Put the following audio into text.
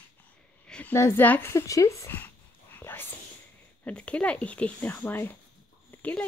Na, sagst du Tschüss? Los, sonst killer ich dich nochmal. Killer.